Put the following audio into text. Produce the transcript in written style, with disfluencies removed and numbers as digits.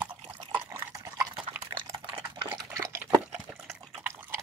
(no speech)